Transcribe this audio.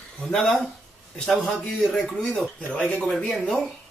Pues nada, estamos aquí recluidos, pero hay que comer bien, ¿no?